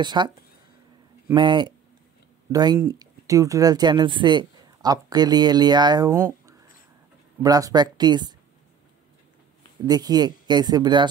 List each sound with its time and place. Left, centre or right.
0.0 s speech: centre
1.3 s speech: centre
9.8 s speech: centre